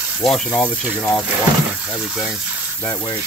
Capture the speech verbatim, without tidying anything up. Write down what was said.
Washing all the chicken off, washing everything. That way.